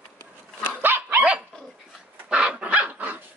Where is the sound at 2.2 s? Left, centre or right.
Centre.